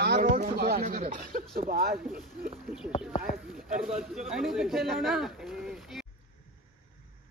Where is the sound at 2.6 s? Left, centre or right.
Centre.